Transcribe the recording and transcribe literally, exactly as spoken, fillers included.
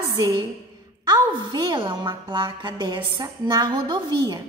Fazer ao vê-la uma placa dessa na rodovia?